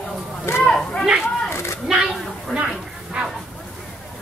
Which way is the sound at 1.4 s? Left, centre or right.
Left.